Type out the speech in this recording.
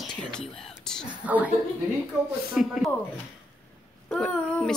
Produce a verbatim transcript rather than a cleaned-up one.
Take you out. Oh, did he go with somebody? Oh. What,